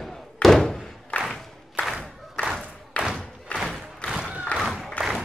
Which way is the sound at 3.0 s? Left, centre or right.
Left.